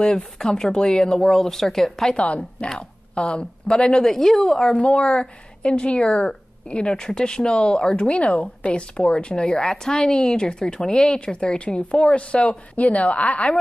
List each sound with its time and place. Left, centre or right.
0.0 s a woman's voice: centre
2.0 s a woman's voice: left
4.0 s a woman's voice: centre; by 13.6 s left